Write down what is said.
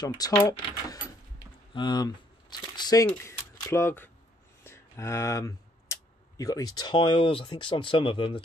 On top, sink, plug. You've got these tiles. I think on some of them the